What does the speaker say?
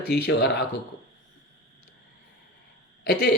తీసేవారు ఆకుకు. అయితే.